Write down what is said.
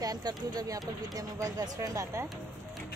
Scan करती हूँ जब यहाँ पर विद्या मोबाइल रेस्टोरेंट आता है।